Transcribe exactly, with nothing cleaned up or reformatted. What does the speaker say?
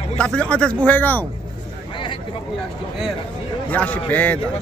Tá pedindo quanto esse borregão? Riacho de Pedra.